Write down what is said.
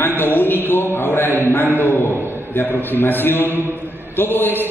Mando único, ahora el mando de aproximación, todo esto.